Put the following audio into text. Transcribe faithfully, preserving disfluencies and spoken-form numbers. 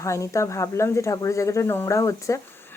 হয়নি। তা ভাবলাম যে ঠাকুরের জায়গাটা নোংরা হচ্ছে।